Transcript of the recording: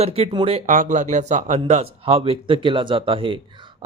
सर्किटमुळे आग लागल्याचा अंदाज हा व्यक्त केला जात आहे.